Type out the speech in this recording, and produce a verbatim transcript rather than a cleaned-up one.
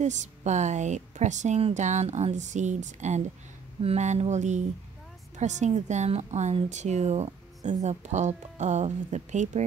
This by pressing down on the seeds and manually pressing them onto the pulp of the paper.